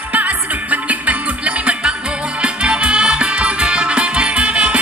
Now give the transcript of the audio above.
บ้าสนุกมันหงิดมันหงุดและไม่เหมือนบางโพ